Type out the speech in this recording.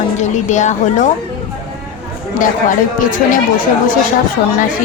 অঞ্জলি দেয়া হলো। দেখো, আর ওই পেছনে বসে বসে সব সন্ন্যাসী।